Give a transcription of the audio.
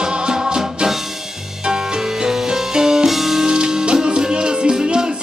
Bueno, señoras y señores.